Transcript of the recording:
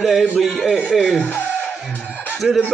Briller.